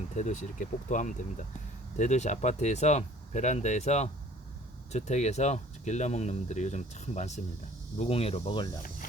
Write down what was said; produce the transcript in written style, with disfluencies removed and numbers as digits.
대도시 이렇게 복토하면 됩니다. 대도시 아파트에서 베란다에서 주택에서 길러먹는 분들이 요즘 참 많습니다. 무공해로 먹으려고.